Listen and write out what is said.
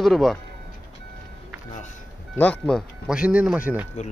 Biri bor. Naqd. Naqdmi? Mashina endi mashina.